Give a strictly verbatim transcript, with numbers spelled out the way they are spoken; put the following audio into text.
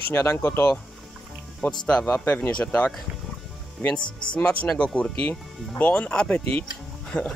Śniadanko to podstawa, pewnie, że tak. Więc smacznego kurki, bon appetit.